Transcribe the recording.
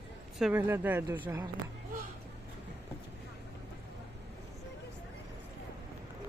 Це виглядає дуже гарно.